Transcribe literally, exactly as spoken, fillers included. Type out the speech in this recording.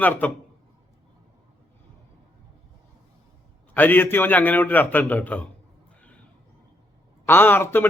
അർത്ഥം. അരിയത്തി പറഞ്ഞാൽ അങ്ങനെ ഒരു അർത്ഥമുണ്ട് കേട്ടോ. ആ അർത്ഥം.